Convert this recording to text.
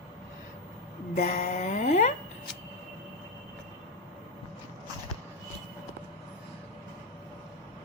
த.